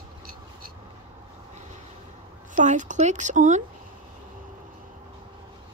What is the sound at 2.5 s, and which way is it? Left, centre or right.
Speech, right.